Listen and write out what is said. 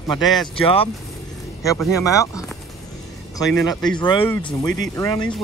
My dad's job, helping him out, cleaning up these roads and weed eating around these